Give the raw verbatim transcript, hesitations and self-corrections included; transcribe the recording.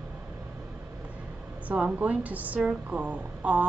So I'm going to circle all.